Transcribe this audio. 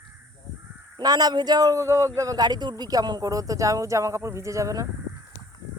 না না, ভেজা গাড়িতে উঠবি কেমন করে? ও তো জামা কাপড় ভিজে যাবে না।